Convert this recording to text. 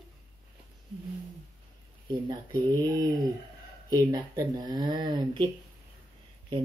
Enak eh. Enak tenan ki.